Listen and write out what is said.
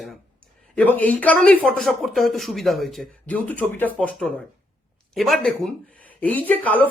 না। এবং এই কারণেই ফটোশপ করতে হয়তো সুবিধা হয়েছে, যেহেতু ছবিটা স্পষ্ট নয়। এবার দেখুন, এই যে কালো